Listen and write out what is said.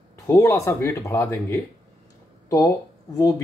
थोड़ा सा वेट बढ़ा देंगे तो वो।